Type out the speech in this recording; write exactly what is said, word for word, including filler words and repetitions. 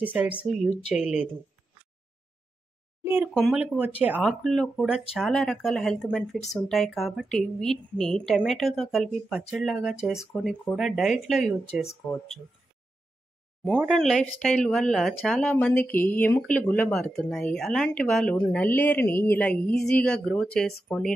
Pesticides use చేయలేదు. నల్లేరు కొమ్మలకు వచ్చే ఆకుల్లో కూడా చాలా రకాల హెల్త్ బెనిఫిట్స్ ఉంటాయి కాబట్టి వీటిని టమాటోతో కలిపి పచ్చడిలాగా చేసుకొని కూడా డైట్లో యూజ్ చేసుకోవచ్చు. Modern life style వల్ల చాలామందికి ఎముకలు గుల్లబారుతున్నాయి. అలాంటి వాళ్ళు నల్లేరుని ఇలా ఈజీగా గ్రో చేసుకొని.